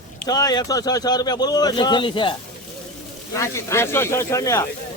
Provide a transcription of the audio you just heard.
6, 106, 6 રૂપિયા બોલવું હવે. 6. 106, 6 ને.